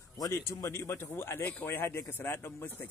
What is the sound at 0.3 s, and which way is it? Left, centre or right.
Speech, left.